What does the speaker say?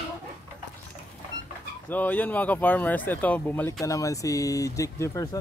So yun mga ka-farmers, ito bumalik na naman si Jake Jefferson.